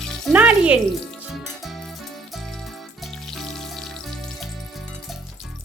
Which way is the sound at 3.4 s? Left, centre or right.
Centre.